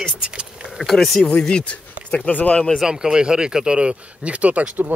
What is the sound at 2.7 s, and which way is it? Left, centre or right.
Speech, centre.